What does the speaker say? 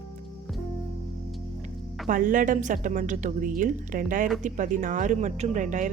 பல்லடம் சட்டமன்ற தொகுதியில் 2016 மற்றும்.